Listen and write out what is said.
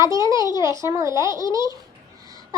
അതിലൊന്നും എനിക്ക് വിഷമമില്ല. ഇനി.